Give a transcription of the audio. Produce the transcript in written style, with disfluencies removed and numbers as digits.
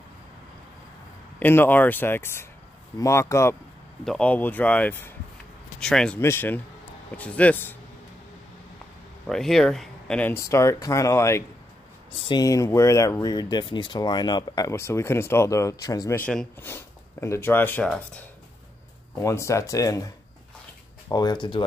In the RSX, mock up the all-wheel drive transmission, which is this right here, and then start kind of like seeing where that rear diff needs to line up so we can install the transmission and the drive shaft. Once that's in, all we have to do,